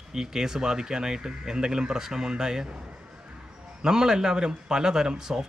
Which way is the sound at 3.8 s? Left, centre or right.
Centre.